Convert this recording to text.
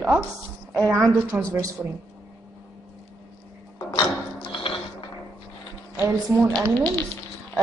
Ox عنده transverse foramen. ال small animals.